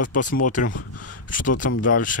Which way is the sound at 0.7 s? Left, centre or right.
Left.